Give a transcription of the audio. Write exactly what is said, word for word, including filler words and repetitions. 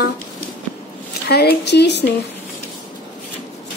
हर एक चीज nih.